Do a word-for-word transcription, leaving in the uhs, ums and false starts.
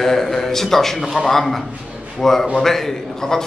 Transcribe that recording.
ستة وعشرين نقابة عامة وباقي نقابات.